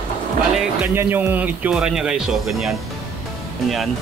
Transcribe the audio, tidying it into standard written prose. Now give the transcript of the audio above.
Bale, ganyan yung itsura niya guys, oh, ganyan. Ganyan.